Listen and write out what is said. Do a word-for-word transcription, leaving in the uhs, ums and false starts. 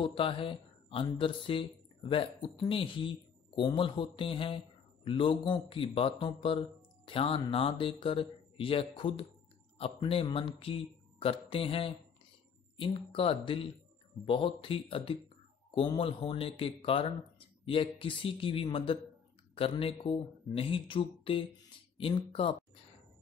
होता है, अंदर से वह उतने ही कोमल होते हैं। लोगों की बातों पर ध्यान ना देकर यह खुद अपने मन की करते हैं। इनका दिल बहुत ही अधिक कोमल होने के कारण यह किसी की भी मदद करने को नहीं चूकते। इनका।